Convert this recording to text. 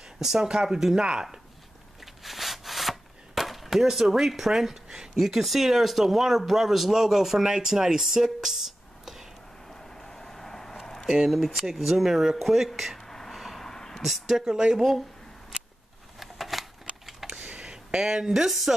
and some copies do not. Here's the reprint. You can see there's the Warner Brothers logo from 1996. And let me zoom in real quick. The sticker label. And this is a